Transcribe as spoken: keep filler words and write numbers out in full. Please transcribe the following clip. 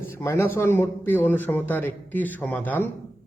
Minus one mod P অনুসমতার একটি সমাধান।